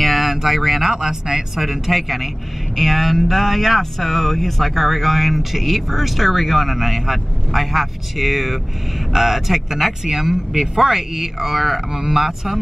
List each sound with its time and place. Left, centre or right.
0.0 s a sound: centre
0.4 s speech: centre
1.6 s speech: centre
10.5 s speech: centre